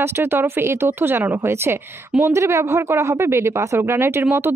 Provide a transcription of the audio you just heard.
ট্রাস্টের তরফে এই তথ্য জানানো হয়েছে। মন্দিরে ব্যবহার করা হবে বেলে পাথর, গ্রানাইটের মতো।